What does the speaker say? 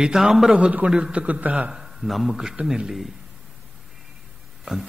ಪೀತಾಂಬರ ಹೊದ್ಕೊಂಡಿರ್ತಕ್ಕಂತಹ ನಮ್ಮ ಕೃಷ್ಣನಲ್ಲಿ ಅಂತ.